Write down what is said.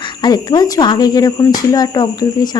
আর দেখতে পাচ্ছ আগে কীরকম ছিল আর টক দই দিয়ে।